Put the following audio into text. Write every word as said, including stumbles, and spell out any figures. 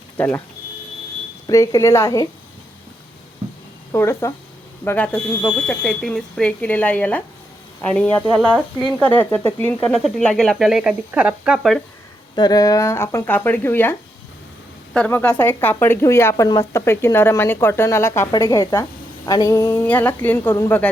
चला, स्प्रे केलेला आहे थोडंसं. बघा, आता तुम्ही बघू शकता इथे मी स्प्रे केलेला आहे याला. आणि आता याला क्लीन करायचं, तर क्लीन करण्यासाठी लागेल आपल्याला एखादी खराब कापड. तर आपण कापड घेऊया. तर मग असा एक कापड घेऊया आपण मस्तपैकी नरम आणि कॉटनवाला कापड घ्यायचा आणि याला क्लीन करून बघायचं.